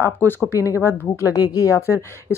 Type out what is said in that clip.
आपको इसको पीने के बाद भूख लगेगी या फिर।